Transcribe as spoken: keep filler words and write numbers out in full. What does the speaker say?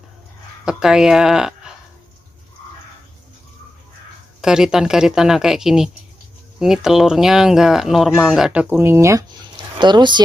kayak garitan-garitan, nah kayak gini. Ini telurnya nggak normal, nggak ada kuningnya. Terus.